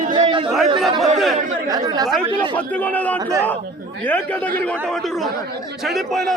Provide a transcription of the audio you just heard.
రైతుల పత్తి కొనే దాంట్లో ఏ కేటగిరీ కొంటామంటారు? చెడిపోయిన.